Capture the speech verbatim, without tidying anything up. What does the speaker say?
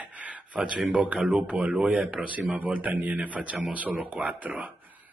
Faccio in bocca al lupo a lui e prossima volta gliene facciamo solo quattro.